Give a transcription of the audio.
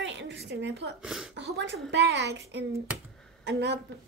Very interesting. I put a whole bunch of bags in another.